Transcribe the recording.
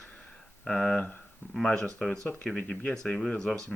Майже 100% відіб'ється, і ви зовсім.